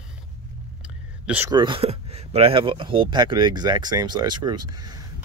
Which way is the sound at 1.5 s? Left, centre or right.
Centre.